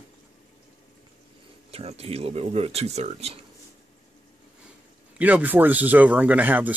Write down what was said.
Turn up the heat a little bit. We'll go to 2/3. You know, before this is over, I'm going to have this